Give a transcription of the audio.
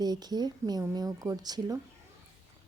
দেখে মেউ মেউ করছিল।